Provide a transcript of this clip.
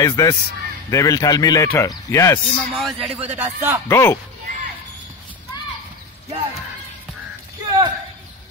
Is this? They will tell me later. Yes. Mama is ready for the task, sir. Go. Yes. Yes.